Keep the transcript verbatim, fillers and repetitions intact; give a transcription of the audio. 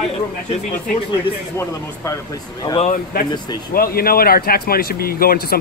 Room. That shouldn't be just taken Unfortunately, this is one of the most private places we have Uh, well, in this station. Well, you know what? Our tax money should be going to something.